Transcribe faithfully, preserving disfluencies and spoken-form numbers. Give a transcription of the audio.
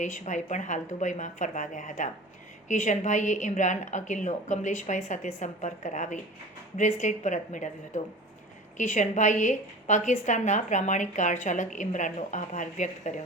કમલેશભાઈ પણ હાલ દુબઈમાં ફરવા ગયા હતા. કિશનભાઈએ ઇમરાન અકીલનો કમલેશભાઈ સાથે સંપર્ક કરાવી બ્રેસલેટ પરત મેળવ્યું હતું. કિશનભાઈએ પાકિસ્તાનના પ્રામાણિક કાર ચાલક ઇમરાનનો આભાર વ્યક્ત કર્યો.